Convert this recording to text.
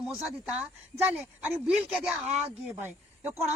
समोसा दिता जाले आनी बील केदें? आ गे बाय, हे कोणा.